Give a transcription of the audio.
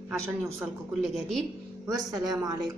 عشان يوصلكم كل جديد. والسلام عليكم.